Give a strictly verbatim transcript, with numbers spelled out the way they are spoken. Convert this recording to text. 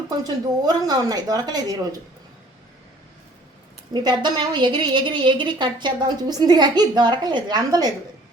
కొంచెం దూరంగా ఉన్నాయి, దొరకలేదు ఈరోజు. మీ పెద్ద మేము ఎగిరి ఎగిరి ఎగిరి కట్ చేద్దాం చూసింది కానీ దొరకలేదు, అందలేదు.